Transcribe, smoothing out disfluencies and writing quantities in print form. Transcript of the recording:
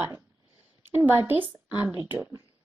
And what is amplitude?